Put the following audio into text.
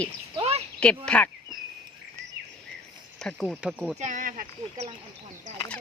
เก็บผัก ผักกูด ผักกูด จ้า ผักกูดกำลังอ่อนๆ จ้า